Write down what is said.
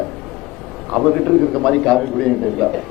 அவர்கிட்ட இருக்கிற மாதிரி காவி கொடி என்கிட்ட இல்லை.